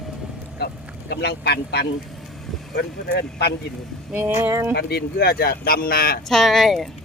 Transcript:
กำลังปั่นเพิ่นปั่นดิน แม่น ปั่นดินเพื่อจะดำนา ใช่